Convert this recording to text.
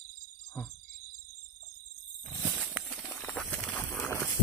ହଁ।